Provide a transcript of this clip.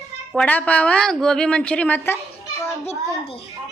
ವಡಾಪಾವ, ಗೋಬಿ ಮಂಚೂರಿ ಮತ್ತು ಗೋಬಿ ತಿಂಡಿ.